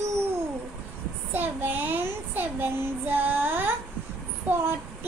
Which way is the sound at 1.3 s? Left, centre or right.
Right.